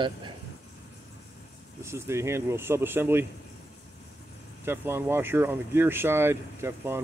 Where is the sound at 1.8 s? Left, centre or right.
Centre.